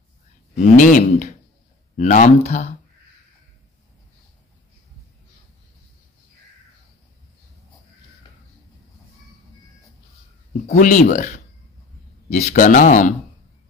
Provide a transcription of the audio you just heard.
Named नाम था, Gulliver जिसका नाम।